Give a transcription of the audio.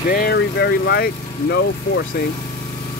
Very, very light, no forcing.